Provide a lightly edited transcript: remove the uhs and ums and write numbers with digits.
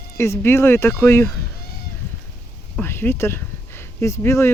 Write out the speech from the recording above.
Із білою такою. Ой, вітер. Із білою.